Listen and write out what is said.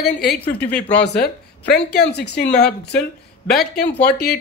855 processor, front cam 16 megapixel, back cam 48.